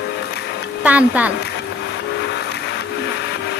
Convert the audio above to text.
तान तान।